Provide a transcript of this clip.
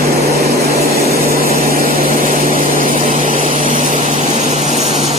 (no speech)